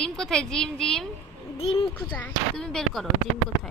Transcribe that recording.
Gym কোথায়? Gym gym ডিম কোথায়? তুমি বের করো, জিম কোথায়?